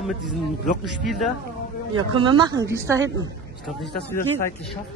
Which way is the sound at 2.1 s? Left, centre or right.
Centre.